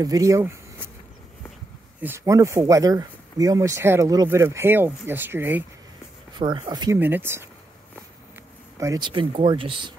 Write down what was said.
Video. It's wonderful weather. We almost had a little bit of hail yesterday for a few minutes, but it's been gorgeous.